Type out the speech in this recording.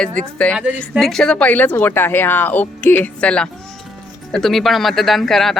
दिसतंय. दीक्षाचं पहिलंच वोट आहे. हा, ओके, चला तर तुम्ही पण मतदान करा.